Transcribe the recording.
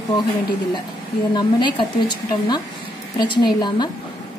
போக வேண்டியதில்லை. இதை நம்மளே கற்று வச்சுக்கிட்டோம்னா பிரச்சனை இல்லாமல்.